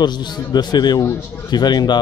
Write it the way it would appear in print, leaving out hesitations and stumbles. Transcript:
Da CDU tiverem dado.